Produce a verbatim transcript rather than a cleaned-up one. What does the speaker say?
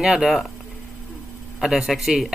Ada ada seksi.